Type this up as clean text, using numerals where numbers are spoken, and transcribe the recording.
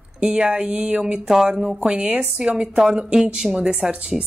E aí eu me torno, conheço e eu me torno íntimo desse artista.